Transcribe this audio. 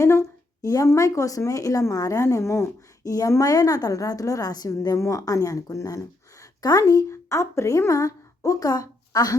నేను ఈ అమ్మాయి కోసమే ఇలా మారానేమో, ఈ అమ్మాయే నా తలరాతలో రాసి ఉందేమో అని అనుకున్నాను. కానీ ఆ ప్రేమ ఒక.